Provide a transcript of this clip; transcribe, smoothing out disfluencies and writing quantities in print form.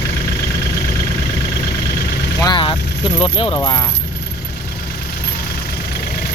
หัวหน้าขึ้นรถเร็วแต่ว่า